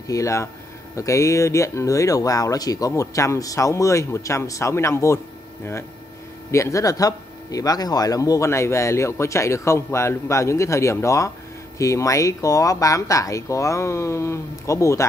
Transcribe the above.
Thì là cái điện lưới đầu vào nó chỉ có 160, 165V. Đấy. Điện rất là thấp. Thì bác ấy hỏi là mua con này về liệu có chạy được không, và vào những cái thời điểm đó thì máy có bám tải, có bù tải.